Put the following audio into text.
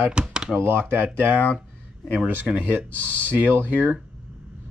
I'm gonna lock that down, and we're just gonna hit seal here.